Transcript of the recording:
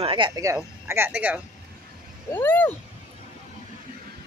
I got to go. I got to go. Ooh.